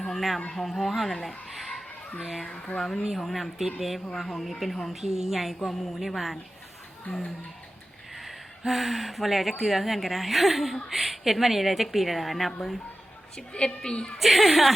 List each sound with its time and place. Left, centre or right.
0.1 s a sound: centre
0.5 s a woman's voice: centre
1.5 s a sound: centre
2.4 s speech: centre
2.7 s a woman's voice: centre
8.1 s a woman's voice: centre
13.5 s a woman's voice: centre
14.2 s a woman's voice: centre